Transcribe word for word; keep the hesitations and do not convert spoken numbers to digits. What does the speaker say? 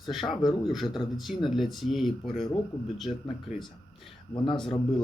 В С Ш А вирує вже традиційна для цієї пори року бюджетна криза. Вона зробила